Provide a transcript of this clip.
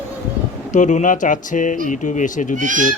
তো রুনা চাচ্ছে ইউটিউবে এসে যদি কেউ